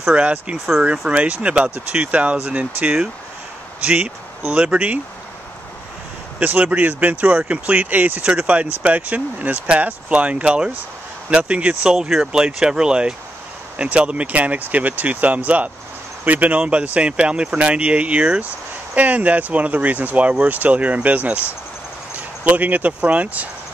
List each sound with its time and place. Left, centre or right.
0.1 s speech: right
3.8 s speech: right
6.4 s speech: right
11.9 s speech: centre; by 23.5 s right